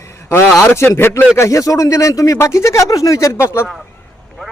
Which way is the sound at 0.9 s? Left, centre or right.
Left.